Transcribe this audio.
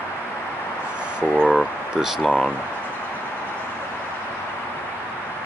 for this long.